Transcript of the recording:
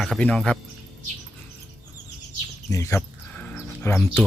ครับพี่น้องครับ นี่ครับ ลำตัว